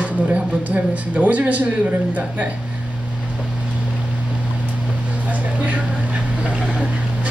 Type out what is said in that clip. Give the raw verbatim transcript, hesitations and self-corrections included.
그 노래 한번 또 해보겠습니다. 오지면 실릴 노래입니다. 네.